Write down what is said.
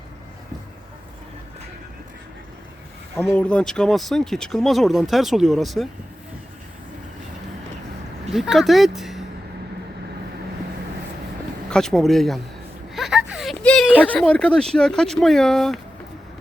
Ama oradan çıkamazsın ki. Çıkılmaz oradan. Ters oluyor orası. Dikkat et. Kaçma, buraya gel. Geliyor. Kaçma arkadaş ya. Kaçma ya.